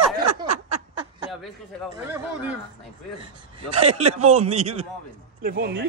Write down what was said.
Tinha vez que eu chegava na empresa. Levou o nível. Levou o nível?